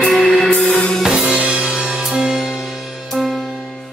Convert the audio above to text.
(no speech)